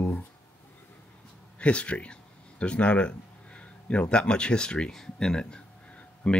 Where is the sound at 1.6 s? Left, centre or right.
Centre.